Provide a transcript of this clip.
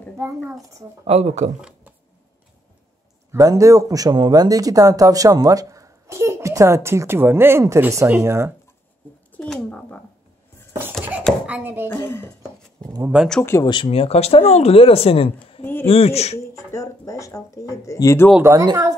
Ben 6. Al bakalım. Bende yokmuş ama o. Bende iki tane tavşan var. Bir tane tilki var. Ne enteresan ya. Kim baba? Anne belki. Ben çok yavaşım ya. Kaç tane oldu Lera senin? 1, 3. 2, 3, 4, 5, 6, 7. 7 oldu anne. Ben